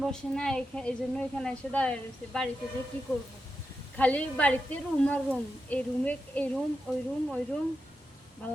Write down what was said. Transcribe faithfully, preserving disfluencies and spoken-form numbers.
বসে না, এই জন্য এখানে এসে দাঁড়ায় রয়েছে। বাড়িতে যে কি করব, খালি বাড়িতে রুম আর রুম, এই রুমে এই রুম, ওই রুম, ওই রুম।